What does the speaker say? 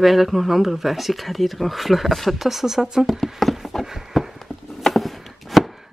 Eigenlijk nog een andere versie. Ik ga die er nog vlug even tussen zetten.